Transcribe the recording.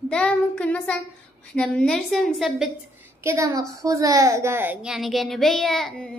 ده ممكن مثلا وإحنا بنرسم نثبت كده ملحوظة يعني جانبية.